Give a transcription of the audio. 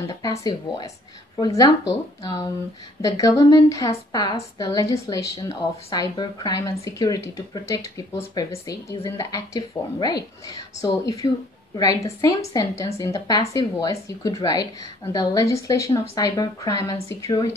The passive voice. For example, the government has passed the legislation of cyber crime and security to protect people's privacy is in the active form, right? So if you write the same sentence in the passive voice, you could write the legislation of cyber crime and security.